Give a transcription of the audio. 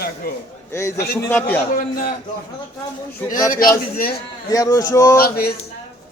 এই যে শুকনা পেঁয়াজ, শুকনা পেঁয়াজ 1300।